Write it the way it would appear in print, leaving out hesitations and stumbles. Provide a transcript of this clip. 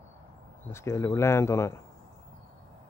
Let's get a little land on it.